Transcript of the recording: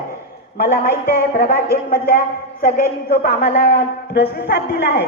मला माहित आहे, प्रभाग 1 मधल्या सगळ्यांनी जो आम्हाला प्रतिसाद दिला आहे.